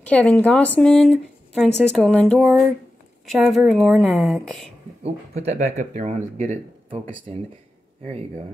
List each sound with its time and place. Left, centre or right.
0.0 s speech: centre
5.0 s speech: right